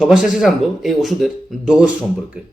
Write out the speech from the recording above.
সবার শেষে জানবো এই ওষুধের ডোজ সম্পর্কে।